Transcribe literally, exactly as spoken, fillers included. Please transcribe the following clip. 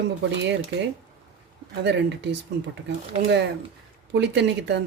பொடியே இருக்குது, அதை ரெண்டு டீஸ்பூன் போட்டிருக்கேன். உங்கள் புளித்தண்ணிக்கு தகுந்த.